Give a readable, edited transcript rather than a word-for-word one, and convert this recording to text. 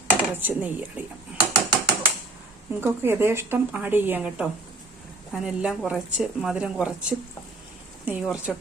കുറച്ച് നെയ്യ് ആഡ് ചെയ്യാം. നിങ്ങൾക്കൊക്കെ യഥേഷ്ടം ആഡ് ചെയ്യാം കേട്ടോ. ഞാനെല്ലാം കുറച്ച് മധുരം കുറച്ച് നെയ്യ് കുറച്ചൊക്കെ.